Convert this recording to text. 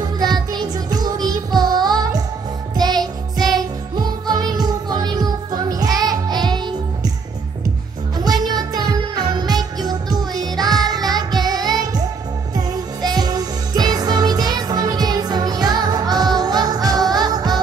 The things you do before. They say, move for me, move for me, move for me, hey, hey. And when you're done, I'll make you do it all again. They say, dance for me, dance for me, dance for me, oh, oh, oh, oh, oh.